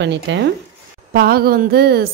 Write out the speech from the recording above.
பண்ணிட்டேன். பாகு வந்து